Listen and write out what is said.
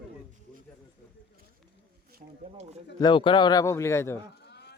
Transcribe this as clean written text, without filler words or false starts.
लवकर आवरा, पब्लिक आहे तर.